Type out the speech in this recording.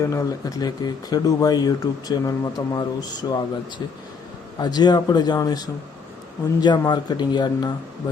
Channel એટલે કે ખેડુભાઈ YouTube ચેનલમાં તમારું સ્વાગત છે. આજે આપણે જાણીશું ઊંઝા માર્કેટિંગ યાર્ડના.